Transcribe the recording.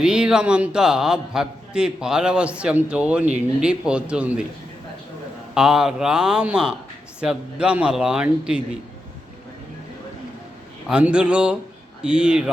శరీరమంతా భక్తి పారవస్యంతో నిండిపోతుంది. ఆ రామ శబ్దం అలాంటిది. అందులో ఈ.